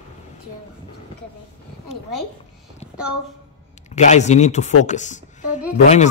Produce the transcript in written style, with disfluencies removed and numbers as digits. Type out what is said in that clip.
Anyway, so Guys, you need to focus. So this Ibrahim is.